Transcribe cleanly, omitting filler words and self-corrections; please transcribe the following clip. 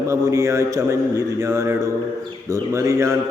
ബ്രഹ്മമുനിയായി ചമഞ്ഞിതു ഞാനെടോ. ദുർമതി ഞാൻ.